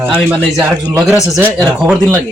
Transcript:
আমি মানে এই যে আরেকজন লগের আছে যে, এরা খবর দিন লাগে।